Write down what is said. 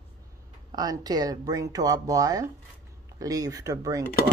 Until bring to a boil. Leave to bring to a